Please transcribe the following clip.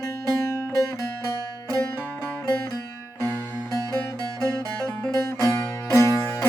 (no speech)